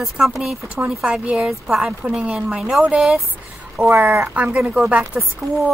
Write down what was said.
This company for 25 years, but I'm putting in my notice, or I'm going to go back to school.